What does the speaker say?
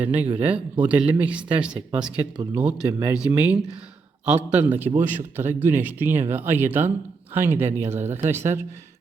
Göre modellemek istersek basketbol, nohut ve mercimeğin altlarındaki boşluklara güneş, dünya ve ayıdan hangilerini yazarız arkadaşlar?